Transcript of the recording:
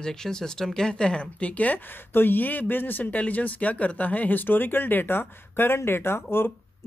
Transaction system कहते हैं। ठीक है, तो ये बिजनेस इंटेलिजेंस क्या करता है, historical data, current data और